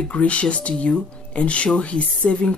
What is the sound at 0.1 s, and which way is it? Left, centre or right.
Speech, left.